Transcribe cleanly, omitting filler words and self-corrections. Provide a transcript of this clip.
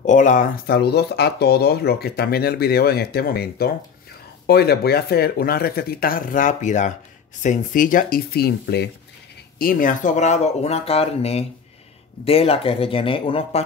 Hola, saludos a todos los que están viendo el video en este momento. Hoy les voy a hacer una recetita rápida, sencilla y simple. Y me ha sobrado una carne de la que rellené unos